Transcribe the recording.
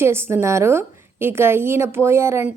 చేస్తున్నారు. ఇక ఈయన పోయారంటే.